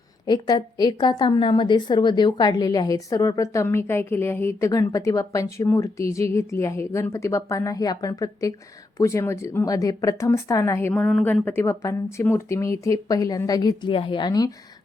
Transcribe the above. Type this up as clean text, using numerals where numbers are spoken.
एका तामणामध्ये सर्व देव काढलेले आहेत. सर्वप्रथम मी काय केले आहे, इथं गणपती बाप्पांची मूर्ती जी घेतली आहे. गणपती बाप्पांना हे आपण प्रत्येक पूजेमध्ये प्रथम स्थान आहे, म्हणून गणपती बाप्पांची मूर्ती मी इथे पहिल्यांदा घेतली आहे. आणि